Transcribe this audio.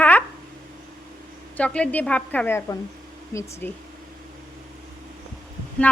ভাপ, চকলেট দিয়ে ভাপ খাবে এখন মিছরি। না।